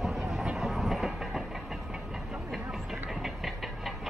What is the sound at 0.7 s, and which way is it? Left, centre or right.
Train, centre.